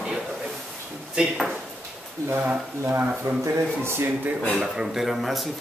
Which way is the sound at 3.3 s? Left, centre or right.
Right.